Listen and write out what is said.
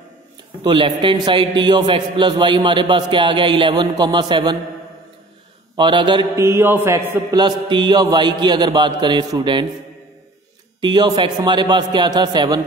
तो left hand side T of x plus y हमारे पास क्या आ गया 11, 7। और अगर T of x plus T of y की अगर बात करें students, T of x हमारे पास क्या था 7,